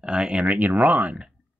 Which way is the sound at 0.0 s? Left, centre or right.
Centre.